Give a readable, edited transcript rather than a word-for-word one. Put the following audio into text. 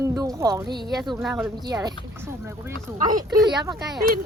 ดูของที่เหี้ยซูมหน้าเขาเป็นเหี้ยอะไร ซูมเลยกูไม่ได้ซูม ก็ขยับมาใกล้อ่ะ